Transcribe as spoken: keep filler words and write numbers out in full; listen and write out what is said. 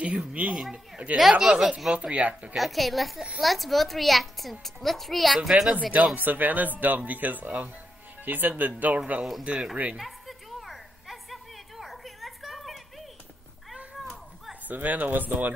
Do you mean? Okay, how about No, J C. let's both react, okay? Okay, let's let's both react. To, let's react to two videos. Savannah's dumb. Savannah's dumb because um, she said the doorbell didn't ring. That's the door. That's definitely a door. Okay, let's go. What could it be? I don't know. But Savannah was the one.